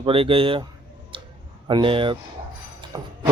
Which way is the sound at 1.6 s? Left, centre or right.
Right.